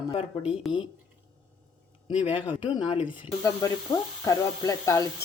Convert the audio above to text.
பொடி நீ வேக விட்டு 4 விசில். உளுத்தம்பருப்பு கருவேப்பிலை தாளிச்சு.